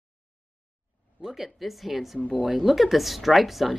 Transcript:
Look at this handsome boy. Look at the stripes on